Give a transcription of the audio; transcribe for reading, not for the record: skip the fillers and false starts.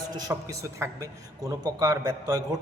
সব কিছু থাকবে, কোনো প্রকার ব্যত্যয়।